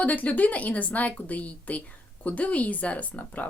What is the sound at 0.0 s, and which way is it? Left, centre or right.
Speech, left.